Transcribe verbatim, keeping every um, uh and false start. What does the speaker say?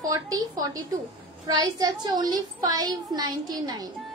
Forty forty two. Price যাচ্ছে only five ninety nine.